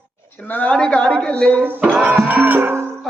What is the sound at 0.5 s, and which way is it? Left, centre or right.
Speech, left.